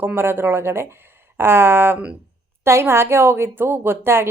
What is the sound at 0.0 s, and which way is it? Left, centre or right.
A woman's voice, right.